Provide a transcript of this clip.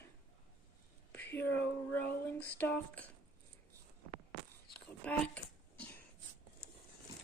Pure rolling stock. Let's go back.